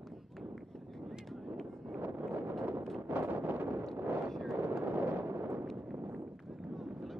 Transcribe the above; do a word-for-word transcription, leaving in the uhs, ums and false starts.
Sherry. Hello.